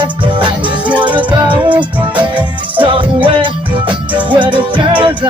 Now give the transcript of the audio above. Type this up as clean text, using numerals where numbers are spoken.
I just wanna go somewhere where the girls.